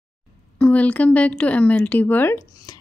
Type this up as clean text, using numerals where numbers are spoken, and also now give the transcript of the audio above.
Welcome back to MLT World.